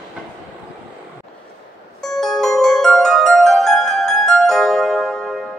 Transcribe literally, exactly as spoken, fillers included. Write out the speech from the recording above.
(no speech)